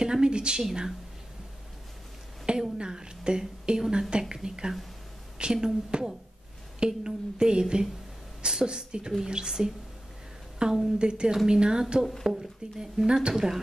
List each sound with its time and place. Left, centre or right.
0.0 s a sound: centre
2.5 s a woman's voice: right
12.3 s speech: centre